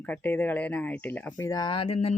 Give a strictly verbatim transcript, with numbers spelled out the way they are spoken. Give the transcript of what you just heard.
Cut ചെയ്ത് കളയാനായിട്ടില്ല. അപ്പോൾ ഇതാദ്യം തന്നെ.